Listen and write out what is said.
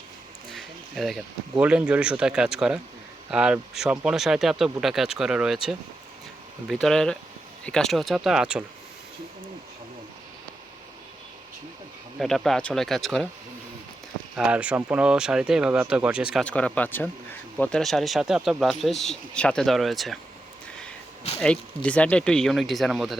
এই দেখেন, গোল্ডেন জরি সুতার কাজ করা, আর সম্পূর্ণ শাড়িতে আপনার বুটা কাজ করা রয়েছে। ভিতরের এই কাজটা হচ্ছে আপনার আঁচল, এটা আপনার আঁচলে কাজ করা। আর সম্পূর্ণ শাড়িতে এভাবে আপনার গর্জিয়াস কাজ করা পাচ্ছেন। প্রত্যেকটা শাড়ির সাথে আপনার ব্লাউজ পিস সাথে দেওয়া রয়েছে। এই ডিজাইনটা একটু ইউনিক ডিজাইনের মধ্যে।